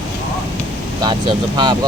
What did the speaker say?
การเสื่อมสภาพก็